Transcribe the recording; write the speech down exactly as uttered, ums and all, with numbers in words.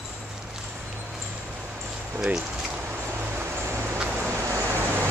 Peraí.